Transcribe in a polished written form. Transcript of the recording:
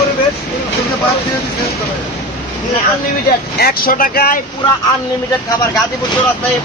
পরিবেশ। আনলিমিটেড 100 টাকায় পুরো আনলিমিটেড খাবার গাজীপুর চৌরাস্তায়।